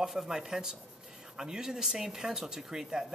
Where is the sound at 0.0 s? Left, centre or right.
Centre.